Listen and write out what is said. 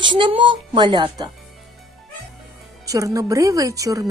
Почнемо, малята. Чорнобривий.